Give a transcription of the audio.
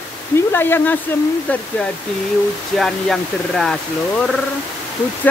Di wilayah Ngasem terjadi hujan yang deras, lur.